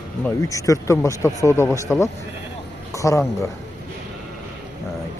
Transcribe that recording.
Мына 3-4төн баштап соода башталат. Караңгы.